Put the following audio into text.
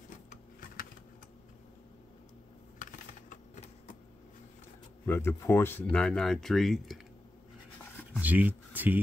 We have the Porsche 993 GT.